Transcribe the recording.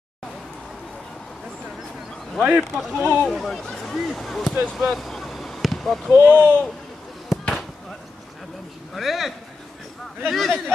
Ouais, pas trop. Pas trop. Allez.